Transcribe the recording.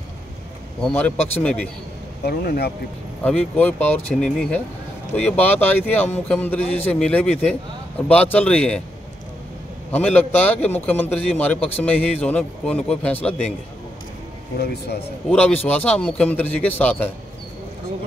वो हमारे पक्ष में भी है। और उन्होंने आपकी अभी कोई पावर छीनी नहीं है। तो ये बात आई थी, हम मुख्यमंत्री जी से मिले भी थे और बात चल रही है। हमें लगता है कि मुख्यमंत्री जी हमारे पक्ष में ही जो ना कोई न कोई फैसला देंगे। पूरा विश्वास है? पूरा विश्वास है, हम मुख्यमंत्री जी के साथ है।